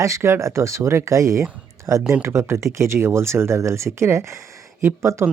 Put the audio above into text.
Ash guard ಅಥವಾ ಸೋರೆಕಾಯಿ 18 ರೂಪಾಯಿ ಪ್ರತಿ ಕೆಜಿಗೆ ಹೋಲ್ಸೇಲ್ ದರದಲ್ಲಿ ಸಿಕ್ಕಿರೆ, 21.